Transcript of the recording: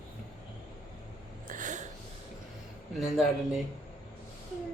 പിന്നെന്താ കാട്ടണ്ടേ?